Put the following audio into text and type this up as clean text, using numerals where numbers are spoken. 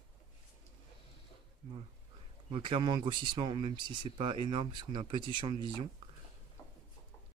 Voilà. On voit clairement un grossissement, même si c'est pas énorme parce qu'on a un petit champ de vision.